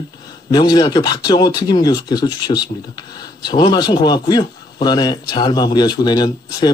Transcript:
명지대학교 박정호 특임 교수께서 주셨습니다. 자, 오늘 말씀 고맙고요. 올 한해 잘 마무리하시고 내년 새해.